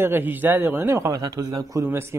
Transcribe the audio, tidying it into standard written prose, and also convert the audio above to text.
دقیقه، 18 دقیقه. نمی‌خوام مثلا توضیح بدم کدوم scheme.